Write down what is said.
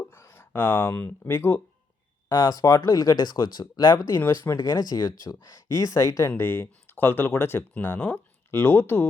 మీకు స్పాట్లో ఇల్లు కట్టేసుకోవచ్చు. లేకపోతే ఇన్వెస్ట్మెంట్కైనా చేయొచ్చు. ఈ సైట్ అండి కొలతలు కూడా చెప్తున్నాను. లోతు.